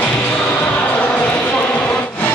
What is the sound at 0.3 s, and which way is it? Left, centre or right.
Basketball bounce, centre.